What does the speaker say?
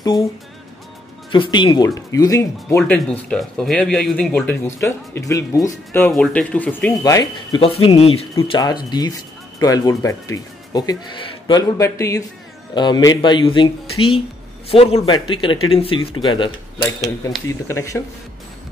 To 15 volt using voltage booster. So here we are using voltage booster. It will boost the voltage to 15. Why? Because we need to charge these 12 volt battery. Okay, 12 volt battery is made by using 3 4 volt battery connected in series together. Like you can see the connection.